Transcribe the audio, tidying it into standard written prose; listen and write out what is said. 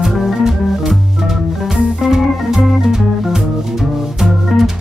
(no speech)